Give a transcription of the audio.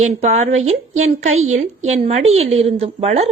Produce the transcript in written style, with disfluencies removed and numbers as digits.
என் பார்வையில், என் கையில், என் மடியில் இருந்தும் வளரும்.